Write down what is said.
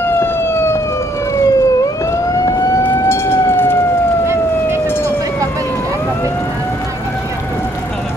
(no speech)